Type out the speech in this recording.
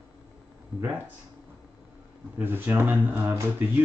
Congrats. There's a gentleman with the